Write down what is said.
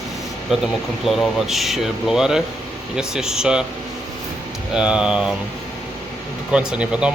Będę mógł kontrolować blowery. Jest jeszcze do końca nie wiadomo.